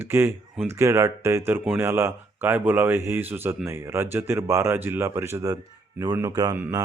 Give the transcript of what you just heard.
हुंदके दाटतंय तर कोणाला काय बोलावे हेही सुचत नाही. राज्यातील 12 जिल्हा परिषद निवडणुकांना.